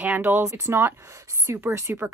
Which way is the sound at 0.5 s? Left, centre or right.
Right.